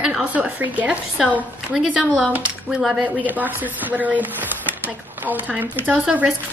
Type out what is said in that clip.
And also a free gift. So link is down below. We love it. We get boxes literally like all the time. It's also risk.